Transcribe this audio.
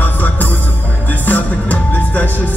Закрутит десяток лет блестящий.